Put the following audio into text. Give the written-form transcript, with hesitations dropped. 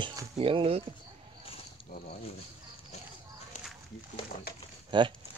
Gắn nước. Bỏ vô đây. Hả?